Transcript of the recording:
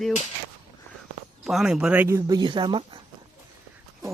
પાણી ભરાઈ ગયું બગીચામાં.